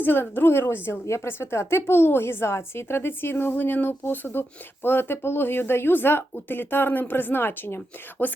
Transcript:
Другий розділ я присвятила типологізації традиційного глиняного посуду. Типологію даю за утилітарним призначенням.